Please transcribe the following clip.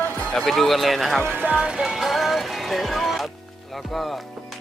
เดี๋ยวไปดูกันเลยนะครับ ครับแล้วก็